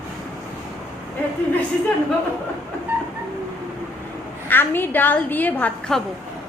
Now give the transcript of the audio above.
তুই বেশি জানো। আমি ডাল দিয়ে ভাত খাবো।